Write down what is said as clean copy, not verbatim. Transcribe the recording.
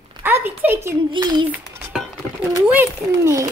I'll be taking these with me.